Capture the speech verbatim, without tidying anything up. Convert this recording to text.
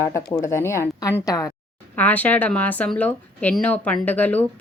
దాటకూడదని అంటారు. ఆషాఢ మాసంలో ఎన్నో పండుగలు.